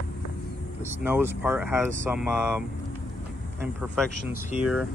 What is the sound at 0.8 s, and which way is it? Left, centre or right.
Speech, centre.